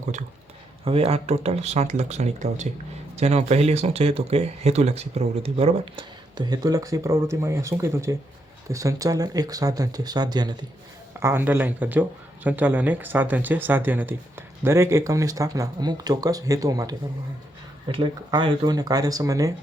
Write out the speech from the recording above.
શકો છો. હવે આ ટોટલ 7 લાક્ષણિકતાઓ છે, જેના પહેલી શું છે? તો કે હેતુલક્ષી પ્રવૃત્તિ, બરાબર? તો હેતુલક્ષી પ્રવૃત્તિમાં અહીંયા શું કીધું છે કે સંચાલન એક સાધન છે, સાધ્ય નથી. આ અંડરલાઇન કરજો, સંચાલન એક સાધન છે, સાધ્ય નથી. દરેક એકમની સ્થાપના અમુક ચોક્કસ હેતુઓ માટે કરવામાં આવે છે, એટલે આ હેતુઓને કાર્યક્ષમ અને